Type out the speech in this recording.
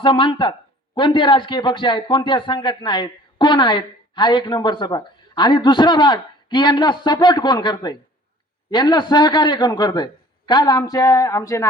असं म्हणतात. कोणते राजकीय पक्ष आहेत, कोणत्या संघटना आहेत, कोण आहेत, हा एक नंबरचा भाग. आणि दुसरा भाग की यांना सपोर्ट कोण करतंय, यांना सहकार्य कोण करतंय. काल आमचे आमचे.